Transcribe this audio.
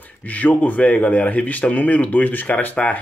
Jogo Velho, galera. Revista número 2 dos caras tá